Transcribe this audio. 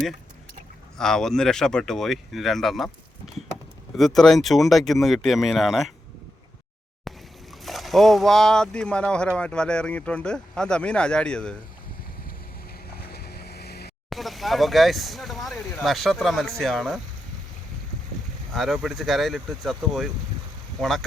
ആ ഒന്ന് രക്ഷപ്പെട്ടു പോയി, ഇനി രണ്ടെണ്ണം. ഇത് ഇത്രയും ചൂണ്ടയ്ക്കിന്ന് കിട്ടിയ മീനാണ്. ഓ, വാതി മനോഹരമായിട്ട് വല ഇറങ്ങിയിട്ടുണ്ട്. അതാ മീനാ ചാടിയത്. അപ്പോൾ ഗൈസ്, നക്ഷത്ര മത്സ്യമാണ്. ആരോ പിടിച്ച് കരയിലിട്ട് ചത്തുപോയി. ഉണക്ക.